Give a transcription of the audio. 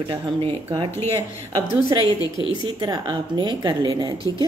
हमने काट लिया है। अब दूसरा ये देखिए इसी तरह आपने कर लेना है, ठीक है।